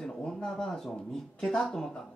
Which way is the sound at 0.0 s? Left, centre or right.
Centre.